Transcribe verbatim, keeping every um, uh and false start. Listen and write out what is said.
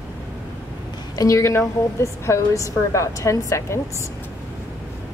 And you're gonna hold this pose for about ten seconds.